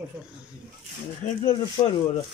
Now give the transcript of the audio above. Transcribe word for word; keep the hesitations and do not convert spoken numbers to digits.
خیر د پاره وره.